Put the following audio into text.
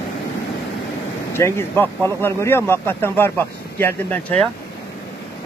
Cengiz bak balıklar görüyor musun? Hakikaten var bak. Geldim ben çaya.